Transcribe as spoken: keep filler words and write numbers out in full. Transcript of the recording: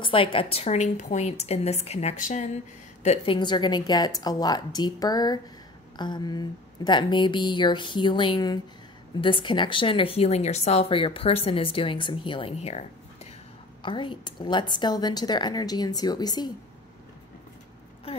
Looks like a turning point in this connection, that things are gonna get a lot deeper, um, that maybe you're healing this connection or healing yourself, or your person is doing some healing here. All right, let's delve into their energy and see what we see. All